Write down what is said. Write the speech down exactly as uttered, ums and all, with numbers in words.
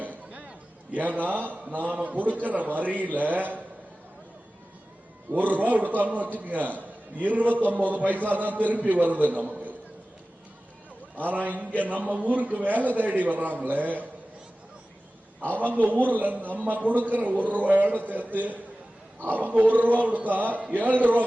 ஏன்னா நாம கொடுக்கிற வரியில ஒரு ரூபாய் கொடுத்தாங்கன்னு வச்சுக்கோங்க, இருபத்தொன்பது பைசா தான் திருப்பி வருது நமக்கு. ஆனா இங்க நம்ம ஊருக்கு வேலை தேடி வர்றாங்களே, அவங்க ஊர்ல நம்ம கொடுக்கிற ஒரு ரூபாயோட சேர்த்து அவங்க ஒரு ரூபா கொடுத்தா ஏழு ரூபா.